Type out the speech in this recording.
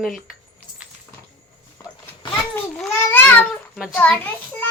Milk, ಮಜ್ಜಿಗೆ.